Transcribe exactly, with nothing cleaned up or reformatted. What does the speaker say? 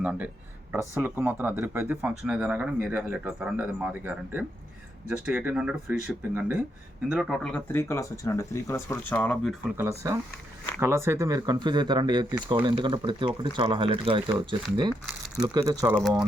అండి. Dress look మాత్రం అదిరిపోయింది. ఫంక్షన్ ఏదైనా కానీ మీరే హైలైట్ అవుతారండి, అది మాది guarantee. Just eighteen hundred free shipping అండి. ఇందులో టోటల్గా త్రీ కలర్స్ వచ్చినాయండి. త్రీ కలర్స్ కూడా చాలా beautiful colours. Colours అయితే మీరు కన్ఫ్యూజ్ అవుతారండి ఏది తీసుకోవాలి, ఎందుకంటే ప్రతి ఒక్కటి చాలా హైలైట్గా అయితే వచ్చేసింది. లుక్ అయితే చాలా బాగుంది.